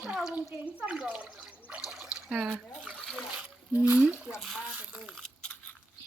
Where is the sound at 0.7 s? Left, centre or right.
Centre.